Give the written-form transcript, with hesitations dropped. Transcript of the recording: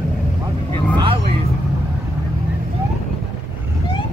Getting sideways.